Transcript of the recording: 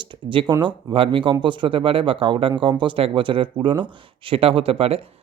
যে কোনো vermi compost হতে পারে বা cow dung compost 1 বছরের পুরনো সেটা হতে পারে।